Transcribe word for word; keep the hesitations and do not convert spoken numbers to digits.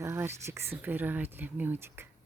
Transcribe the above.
Арчик собирать для мёдика.